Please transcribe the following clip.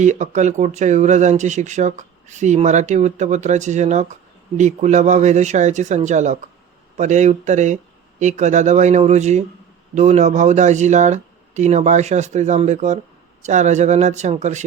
बी. अक्कलकोटच्या युवराजांचे शिक्षक, सी. मराठी वृत्तपत्राचे जनक, डी. कुलाबा वेधशाळेचे संचालक. पर्यायी उत्तरे: 1. दादाभाई नौरोजी, 2. भाऊ दाजी लाड, 3. बाळशास्त्री जांभेकर, 4. जगन्नाथ शंकर.